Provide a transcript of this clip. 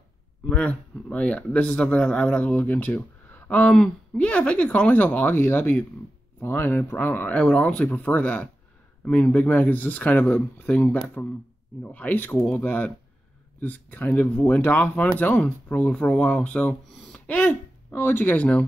Yeah, this is stuff that I would have to look into. Yeah, if I could call myself Augie, that'd be fine. I would honestly prefer that. I mean, Big Mac is just kind of a thing back from, you know, high school that just kind of went off on its own for a while. So, I'll let you guys know.